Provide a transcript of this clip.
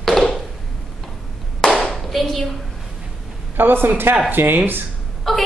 Thank you. How about some tap, James? Okay.